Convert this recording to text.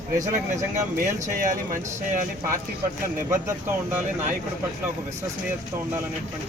ప్రజలకు నిజంగా మేలు చేయాలి, మంచి చేయాలి, పార్టీ పట్ల నిబద్ధతతో ఉండాలి, నాయకుడి పట్ల ఒక విశ్వసనీయతతో ఉండాలనేటువంటి.